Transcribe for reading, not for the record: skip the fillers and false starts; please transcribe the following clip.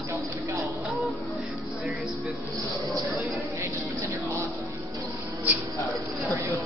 Serious business. Hey, just pretend you're on.